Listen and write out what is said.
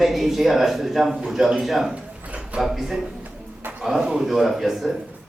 Bilmediğim şeyi araştıracağım, kurcalayacağım. Bak bizim Anadolu coğrafyası.